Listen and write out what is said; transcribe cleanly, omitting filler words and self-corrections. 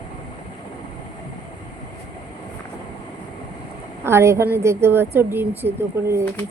আর এখানে দেখতে পাচ্ছ ডিম সেদ্ধ করে রেখেছি।